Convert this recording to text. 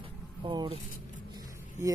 और ये।